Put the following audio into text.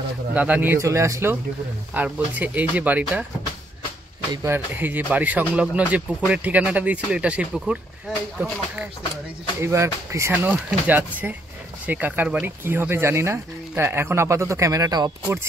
দাদা নিয়ে চলে আসলো আর বলছে এই যে বাড়িটা, এইবার এই যে বাড়ি সংলগ্ন যে পুকুরের ঠিকানাটা দিয়েছিল এটা সেই পুকুর। তো এইবার কৃষাণু যাচ্ছে সে কাকার বাড়ি, কি হবে জানি না। তা এখন আপাতত ক্যামেরাটা অফ করছি।